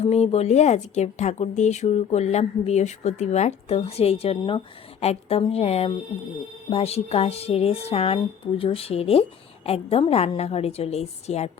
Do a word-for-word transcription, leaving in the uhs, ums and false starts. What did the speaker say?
আমি বলি আজকে ঠাকুর দিয়ে শুরু করলাম বৃহস্পতিবার, তো সেই জন্য একদম বাসি কাজ সেরে স্নান পুজো সেরে একদম রান্নাঘরে চলে এসেছি। আর।